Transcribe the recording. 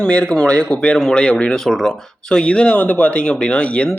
மேற்கு மூலையை குபேர மூலை அப்படின்னு சொல்கிறோம். ஸோ இதில் வந்து பார்த்தீங்க அப்படின்னா எந்த